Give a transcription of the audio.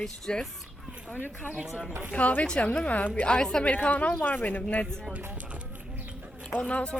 İçeceğiz. Önce kahve içelim. Kahve içeceğim, değil mi? Bir Ice Americano var benim net. Ondan sonra.